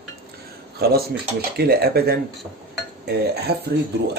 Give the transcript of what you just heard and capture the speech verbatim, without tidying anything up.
خلاص مش مشكلة ابدا. آه، هفرد رقاق.